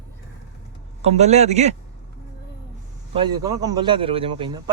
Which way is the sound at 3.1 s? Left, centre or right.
Centre.